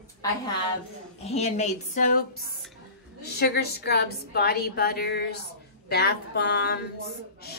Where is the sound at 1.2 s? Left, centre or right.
Centre.